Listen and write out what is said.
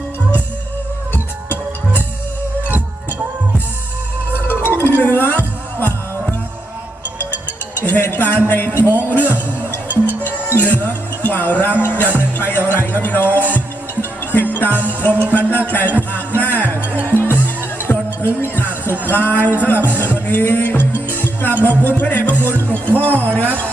เหนือกว่ารัก เหตุการณ์ในท้องเรื่อง เหนือกว่ารักจะเป็นไปอย่างไรครับพี่น้อง ติดตามชมกันตั้งแต่ฉากแรก จนถึงฉากสุดท้ายสำหรับคืนวันนี้ กราบขอบคุณพระเดชพระคุณหลวงพ่อนะครับ